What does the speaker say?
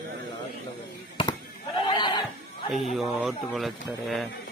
ஐயோ, அவுட்டு போல வச்சாரு.